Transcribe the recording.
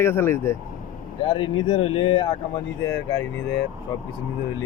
টাকা স্যালারি দেয়? গাড়ি নিজের হইলে আকামা নিজের, গাড়ি নিজের, সবকিছু নিজের হইলে।